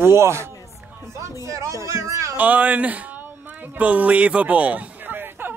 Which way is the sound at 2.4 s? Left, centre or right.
Right.